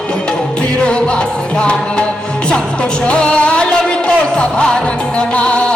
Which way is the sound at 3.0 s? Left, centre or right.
Left.